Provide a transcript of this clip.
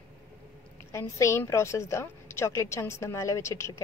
And same process தான், chocolate chunks நான் மேலே வச்சிட்ருக்கேன்.